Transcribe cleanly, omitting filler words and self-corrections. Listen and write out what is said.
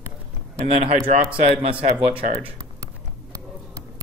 And then hydroxide must have what charge?